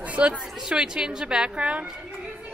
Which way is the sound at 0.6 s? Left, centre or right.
Centre.